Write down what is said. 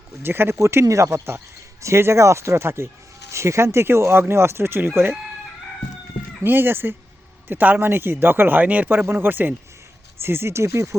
যেখানে কঠিন নিরাপত্তা, সেই জায়গায় অস্ত্র থাকে, সেখান থেকেও আগ্নেয় অস্ত্র চুরি করে নিয়ে গেছে। তো তার মানে কি দখল হয়নি? এরপরে মনে করছেন সিসিটিভি।